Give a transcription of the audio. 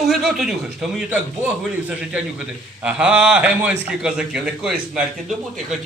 Гидоту нюхаєш? То мені так Бог велів все життя нюхати. Ага, гемонські козаки, легкої смерті добути хотіли.